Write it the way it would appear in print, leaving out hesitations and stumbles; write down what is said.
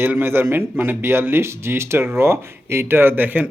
এল measurement মানে 42 জি star র। এইটা দেখেন।